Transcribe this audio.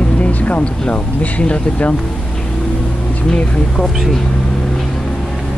Even deze kant op lopen. Misschien dat ik dan iets meer van je kop zie.